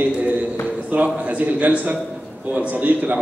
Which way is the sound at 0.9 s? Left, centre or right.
Right.